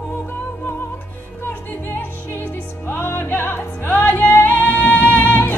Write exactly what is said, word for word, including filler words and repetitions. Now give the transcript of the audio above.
Уголок, каждой вещи здесь память о ней.